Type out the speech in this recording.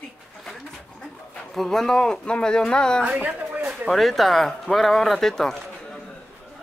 Pues bueno, no me dio nada. Ahorita voy a grabar un ratito.